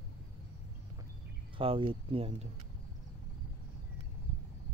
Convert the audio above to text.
خاوية الدنيا عندهم.